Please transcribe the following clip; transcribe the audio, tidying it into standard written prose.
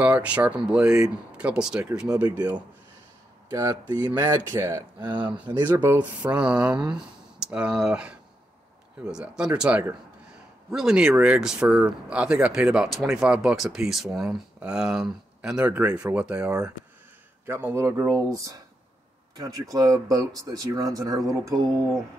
Sharpened blade, couple stickers, no big deal. Got the Mad Cat, and these are both from, who was that? Thunder Tiger. Really neat rigs for, I think I paid about 25 bucks a piece for them, and they're great for what they are. Got my little girl's country club boats that she runs in her little pool.